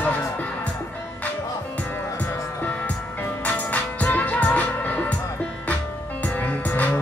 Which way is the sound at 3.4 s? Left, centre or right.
Left.